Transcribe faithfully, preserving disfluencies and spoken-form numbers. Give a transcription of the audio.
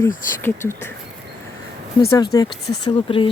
Річки тут. Ми завжди, як в це село приїжджаємо,